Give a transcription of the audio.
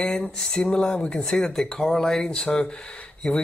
Similar, we can see that they're correlating. So if we